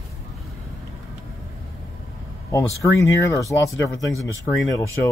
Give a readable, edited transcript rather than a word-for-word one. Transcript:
On the screen here, there's lots of different things in the screen. It'll show